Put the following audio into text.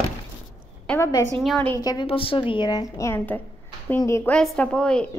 E vabbè signori, che vi posso dire? Niente. Quindi questa poi.